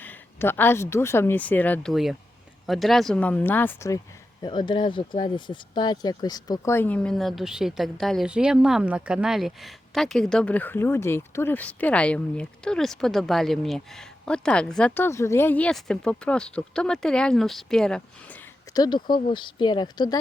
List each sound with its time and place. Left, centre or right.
0.0 s speech: centre